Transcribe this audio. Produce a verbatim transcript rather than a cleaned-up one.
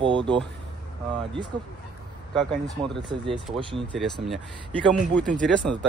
Поводу э, дисков, как они смотрятся здесь, очень интересно мне. И кому будет интересно, то